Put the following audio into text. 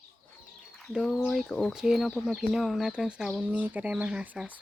โดยก็โอเคเนาะพ่อแม่พี่น้องนะทางสาวบุญมีก็ได้มาหาสาว